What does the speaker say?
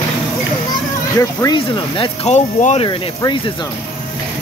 You're freezing them. That's cold water and it freezes them.